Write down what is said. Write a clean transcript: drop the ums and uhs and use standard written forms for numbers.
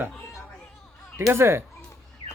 ঠিক আছে।